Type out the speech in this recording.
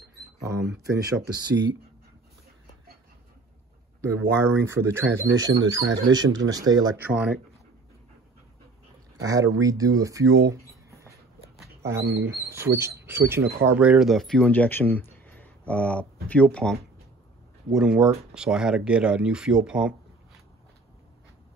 Finish up the seat, the wiring for the transmission. The transmission's going to stay electronic. I had to redo the fuel. I'm switching the carburetor. The fuel injection fuel pump wouldn't work, so I had to get a new fuel pump.